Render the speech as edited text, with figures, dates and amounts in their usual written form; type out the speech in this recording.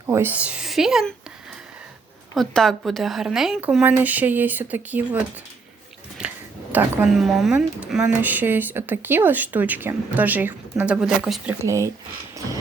Ось фен. Отак буде гарненько. У мене ще є отакі от. Так, one moment. У мене ще є отакі от штучки. Теж їх треба буде якось приклеїти.